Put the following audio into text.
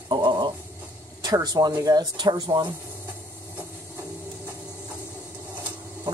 Oh, oh, oh. Terse one, you guys. Terse one.